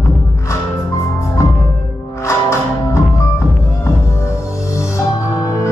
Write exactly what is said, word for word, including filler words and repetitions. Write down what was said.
(no speech)